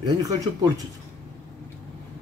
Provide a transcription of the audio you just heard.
Я не хочу портить.